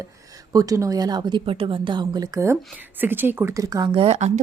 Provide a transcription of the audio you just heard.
புற்றுநோயால் அவதிப்பட்டு வந்த அவங்களுக்கு சிகிச்சை கொடுத்துருக்காங்க. அந்த